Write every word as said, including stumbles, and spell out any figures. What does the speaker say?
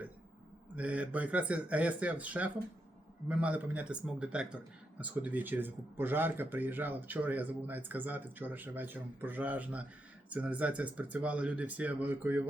Е, Бо якраз я, а я стояв з шефом, ми мали поміняти smoke detector на сходовій, через яку пожарка приїжджала вчора, я забув навіть сказати, вчора ще вечором пожежна сигналізація спрацювала, люди всі евакуювали.